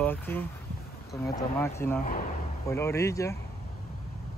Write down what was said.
Aquí con esta máquina por la orilla.